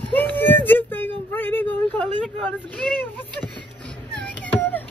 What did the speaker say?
Just ain't gonna break. They gonna call it skinny.